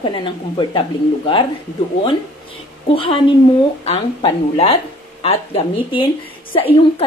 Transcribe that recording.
Ka na ng komportableng lugar, doon, kuhanin mo ang panulat at gamitin sa iyong